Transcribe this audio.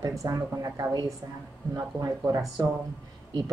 Pensando con la cabeza, no con el corazón, y